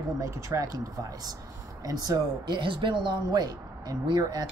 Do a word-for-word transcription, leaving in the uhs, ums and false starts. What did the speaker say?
Will make a tracking device. And so it has been a long wait, and we are at